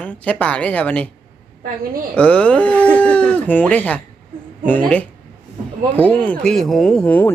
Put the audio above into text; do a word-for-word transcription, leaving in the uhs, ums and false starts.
ใช้ปากได้ใช่ปะนี่ ปากอยู่นี่ เออ หูได้ค่ะ หูเด้ บ่ พุงพี่หูหู.